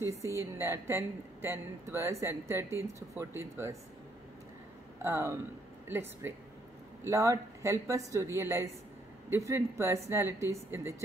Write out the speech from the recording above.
We see in 10th verse and 13th to 14th verse. Let's pray. Lord, help us to realize different personalities in the